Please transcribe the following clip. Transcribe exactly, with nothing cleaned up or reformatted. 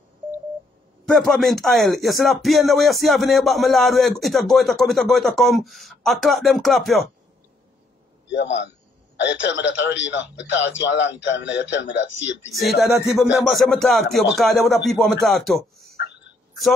Peppermint oil. You see that pain the way you see having in your back, my lad, where it a go, it a come, it a go, it a come. I clap them, clap you. Yeah, man. And you tell me that already, you know. I talk to you a long time, you know, you tell me that same thing. See, I don't even remember say I talk to you because there were the people I talk to. So.